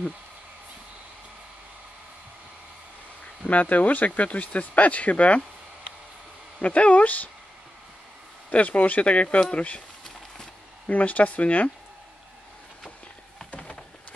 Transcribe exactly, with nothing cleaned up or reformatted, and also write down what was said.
Mateuszek, Piotruś chce spać chyba. Mateusz? Też połóż się tak jak Piotruś. Nie masz czasu, nie?